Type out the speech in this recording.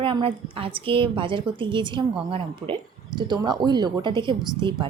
আমরা আজকে বাজার করতে গিয়েছিলাম গঙ্গারামপুরে, তো তোমরা ওই লোগোটা দেখে বুঝতেই পারছো।